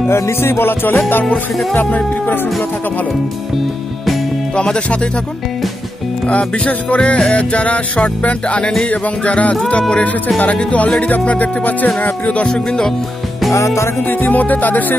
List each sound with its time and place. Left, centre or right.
0.1 s music: left
4.6 s music: left
6.2 s music: left
11.0 s speech: left
12.0 s music: left
12.5 s music: left
14.0 s speech: left